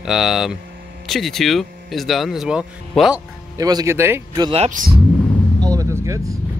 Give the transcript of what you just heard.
GT2 is done as well. Well, it was a good day, good laps. All of it was good.